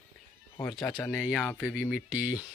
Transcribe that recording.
और चाचा ने यहाँ पे भी मिट्टी।